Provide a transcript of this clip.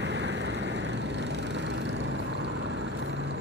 (no speech)